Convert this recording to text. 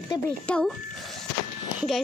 तो भेटता हूँ।